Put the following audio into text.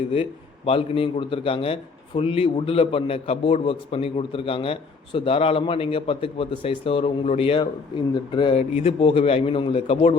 இது பால்கனியும் கொடுத்துருக்காங்க. ஃபுல்லி வுட்டில் பண்ண கபோர்ட் ஒர்க்ஸ் பண்ணி கொடுத்துருக்காங்க. ஸோ தாராளமாக நீங்கள் 10க்கு 10 சைஸில் ஒரு உங்களுடைய இந்த இது போகவே, ஐ மீன் உங்களுடைய கபோர்ட்.